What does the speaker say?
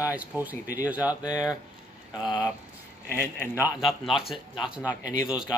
Guys posting videos out there, and not to knock any of those guys.